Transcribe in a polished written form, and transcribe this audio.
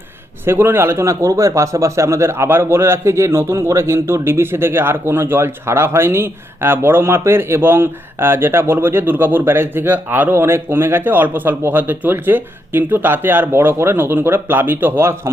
সেগুলো নিয়ে আলোচনা করবো। এর পাশাপাশি আপনাদের আবারও বলে রাখি যে নতুন করে কিন্তু ডিবিসি থেকে আর কোনো জল ছাড়া হয়নি বড় মাপের, এবং যেটা বলবো যে দুর্গাপুর ব্যারেজ থেকে আরও অনেক কমে গেছে, অল্প স্বল্প হয়তো চলছে, কিন্তু তাতে আর বড় করে নতুন করে প্লাবিত হওয়ার